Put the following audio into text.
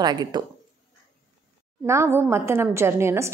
ಆಗಿತ್ತು. ನಾವು ಮತ್ತೆ ನಮ್ಮ ಜರ್ನಿಯನ್ನು.